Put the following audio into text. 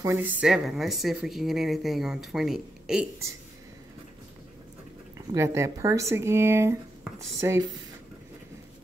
27. Let's see if we can get anything on 28. We got that purse again. Safe.